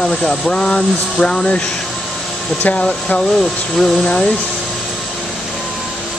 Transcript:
Like a bronze, brownish, metallic color. Looks really nice.